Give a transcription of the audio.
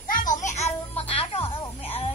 Ra bảo mẹ mặc áo cho, ra bảo mẹ.